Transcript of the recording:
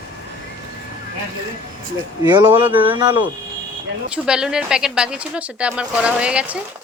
Yellow वाला दे देना आलू। কিছু বেলুনের প্যাকেট বাকি ছিল, সেটা আমার করা হয়ে গেছে।